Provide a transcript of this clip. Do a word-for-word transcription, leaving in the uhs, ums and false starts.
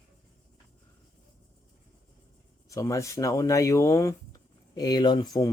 So, mas nauna yung Alon Foam.